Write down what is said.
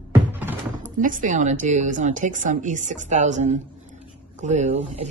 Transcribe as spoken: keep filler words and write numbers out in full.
Next thing I wanna do is I wanna take some E six thousand glue.